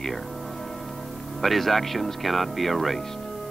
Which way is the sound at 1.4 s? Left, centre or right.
Centre.